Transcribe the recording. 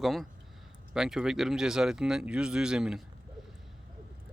Ama ben köpeklerimin cesaretinden %100 eminim.